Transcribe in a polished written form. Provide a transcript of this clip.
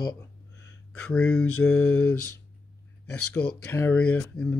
Cruisers, escort carrier in the